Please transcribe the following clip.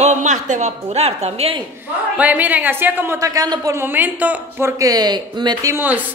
O más te va a apurar también. Pues miren, así es como está quedando por el momento, porque metimos.